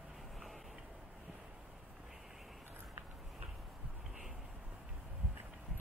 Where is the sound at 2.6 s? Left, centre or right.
Right.